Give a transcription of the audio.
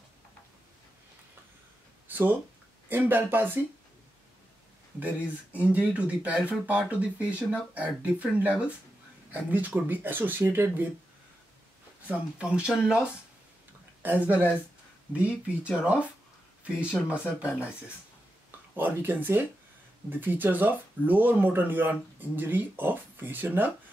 So in Bell palsy, there is injury to the peripheral part of the facial nerve at different levels, and which could be associated with some function loss as well as the feature of facial muscle paralysis, or we can say the features of lower motor neuron injury of facial nerve.